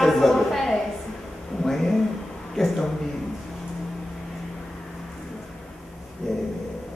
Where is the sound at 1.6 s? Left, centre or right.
Centre.